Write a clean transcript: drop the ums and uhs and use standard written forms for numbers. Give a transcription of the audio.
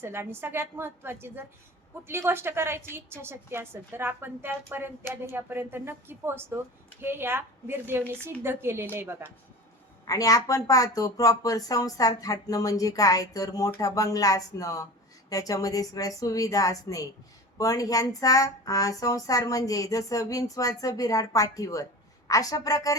आणि सगळ्यात महत्त्वाची जर कुठली गोष्ट करायची इच्छाशक्ती असेल तर आपण त्यापर्यंत, त्या ध्येयापर्यंत नक्की पोहोचतो, हे या बिरदेवने सिद्ध केलेलं आहे बघा. आणि आपण पाहतो प्रॉपर संसार थाटणं म्हणजे काय, तर मोठा बंगला असणं, त्याच्यामध्ये सगळ्या सुविधा असणे. पण ह्यांचा संसार म्हणजे जसं विंचवाचं बिऱ्हाड पाठीवर, अशा प्रकारे.